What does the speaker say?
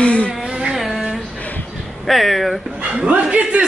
Look at this.